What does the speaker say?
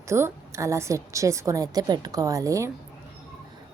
అలా సెట్ చేసుకొని అయితే పెట్టుకోవాలి.